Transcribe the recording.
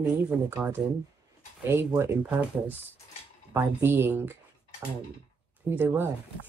And Eve in the garden, they were in purpose by being who they were.